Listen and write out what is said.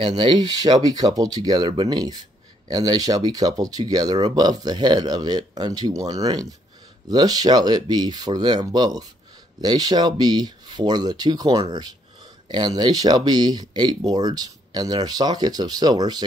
And they shall be coupled together beneath, and they shall be coupled together above the head of it unto one ring. Thus shall it be for them both. They shall be for the two corners, and they shall be 8 boards, and their sockets of silver.